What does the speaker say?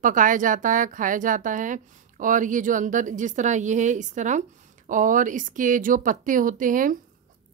पकाया जाता है, खाया जाता है। और ये जो अंदर जिस तरह ये है इस तरह, और इसके जो पत्ते होते हैं।